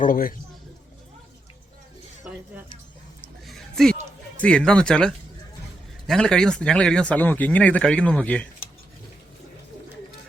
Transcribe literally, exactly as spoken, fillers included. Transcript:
അവിടെ പോയി. C C എന്താന്ന് വെച്ചാൽ ഞങ്ങൾ കഴിയുന്ന ഞങ്ങൾ കഴിക്കുന്ന സ്ഥലം നോക്കി, എങ്ങനെ ഇത് കഴിക്കുന്നു നോക്കിയേ.